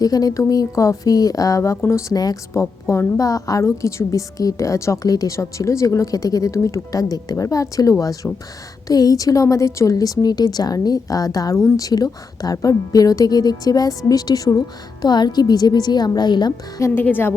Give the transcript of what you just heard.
যেখানে তুমি কফি বা কোনো স্ন্যাক্স, পপকর্ন বা আরও কিছু বিস্কিট, চকলেট এসব ছিল, যেগুলো খেতে খেতে তুমি টুকটাক দেখতে পারবে। আর ছিল ওয়াশরুম। তো এই ছিল আমাদের 40 মিনিটের জার্নি, দারুণ ছিল। তারপর বেরোতে গিয়ে দেখছি ব্যাস বৃষ্টি শুরু। তো আর কি ভিজে ভিজেই আমরা এলাম। এখান থেকে যাব।